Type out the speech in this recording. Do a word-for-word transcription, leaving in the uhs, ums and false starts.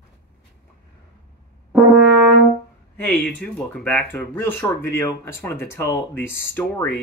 Hey YouTube, welcome back to a real short video. I just wanted to tell the story.